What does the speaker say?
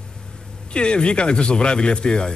Και βγήκαν χθες το βράδυ, λέει, αυτοί.